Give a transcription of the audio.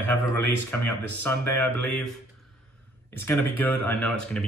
I have a release coming up this Sunday, I believe. It's going to be good. I know it's going to be